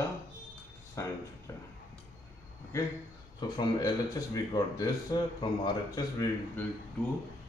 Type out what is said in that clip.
Sin theta. Okay, so from LHS we got this, from RHS we will do.